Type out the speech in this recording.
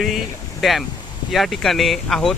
Dam या ठिकाणी आहोत.